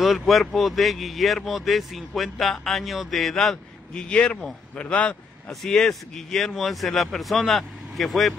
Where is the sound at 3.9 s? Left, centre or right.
Left.